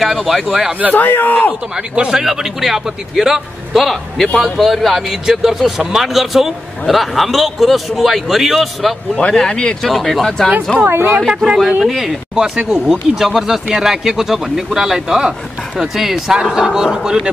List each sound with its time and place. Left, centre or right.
0.0 s speech: centre
0.9 s speech: left
2.0 s a man's voice: centre
9.3 s speech: centre
9.8 s speech: centre
10.8 s speech: right
11.2 s a man's voice: centre
12.5 s a man's voice: centre